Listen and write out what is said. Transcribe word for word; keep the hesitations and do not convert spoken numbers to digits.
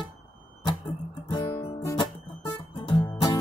(no speech)